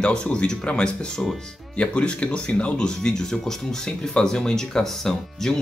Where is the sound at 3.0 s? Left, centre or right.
Centre.